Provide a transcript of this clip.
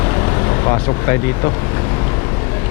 Pasok tayo dito.